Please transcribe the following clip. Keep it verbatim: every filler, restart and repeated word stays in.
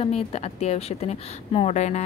സമയത്ത് അത്യാവശ്യത്തിന് മോഡേൺ.